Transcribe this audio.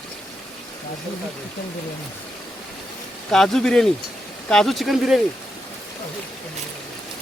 काजू बिर्याणी, काजू चिकन बिर्याणी.